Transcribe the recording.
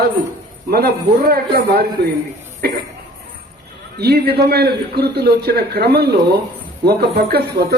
కాదు, మన బుర్ర అట్లా మారిపోయింది. ఈ విధమైన వికృతులు వచ్చిన క్రమంలో ఒక పక్క స్వతంత్ర.